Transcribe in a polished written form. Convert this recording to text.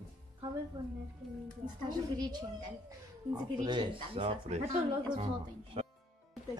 Հավե որ ներկեմ ինձ։ Ինձ դաժե գրիչ են տալ։ Ինձ գրիչ են տալիս, ասում են, Հետո լոգոս մոտ են։